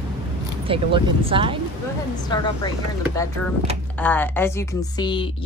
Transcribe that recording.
Take a look inside. Go ahead and start off right here in the bedroom. As you can see,